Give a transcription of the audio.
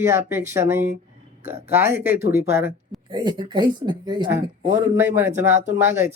अपेक्षा नाही. काय काही थोडीफार? काहीच नाही, काहीच नाही. वरून नाही म्हणायचं ना, आतून मागायचं.